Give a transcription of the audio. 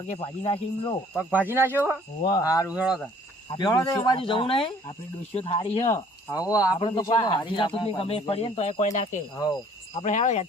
પગે ભાજી નાખી એમનો. પગ ભાજી નાખ્યો? હોવે. હારું, હેડો તાર. હેડો તો એ બાજુ જવું નહીં. આપણી ડોશીઓ થારી હે. આવો. આપણે તો કોઈ હારી રાત ગમે ફરીએ ને તો એ કોઈ ના કે. હવ. આપણે હેડો.